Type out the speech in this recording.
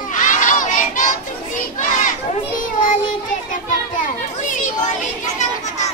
आओ बैठो कुर्सी पर। कुर्सी बोली चटर पटर। कुर्सी बोली चटर पटर।